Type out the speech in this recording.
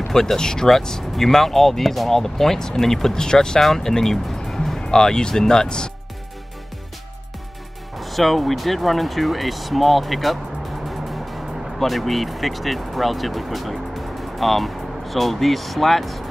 Put the struts, you mount all these on all the points, and then you put the struts down, and then you use the nuts. So we did run into a small hiccup, but we fixed it relatively quickly. So these slats